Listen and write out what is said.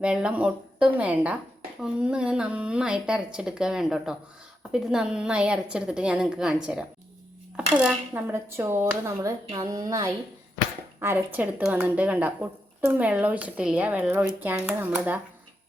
വെള്ളം ഒട്ടും വേണ്ട, ഒന്നിങ്ങനെ നന്നായിട്ട് അരച്ചെടുക്കുക വേണ്ട കേട്ടോ. അപ്പോൾ ഇത് നന്നായി അരച്ചെടുത്തിട്ട് ഞാൻ നിങ്ങൾക്ക് കാണിച്ചു തരാം. അപ്പോൾ ഇതാ നമ്മുടെ ചോറ് നമ്മൾ നന്നായി അരച്ചെടുത്ത് വന്നിട്ടുണ്ട്. കണ്ട, ഒട്ടും വെള്ളം ഒഴിച്ചിട്ടില്ല. വെള്ളം ഒഴിക്കാണ്ട് നമ്മളിതാ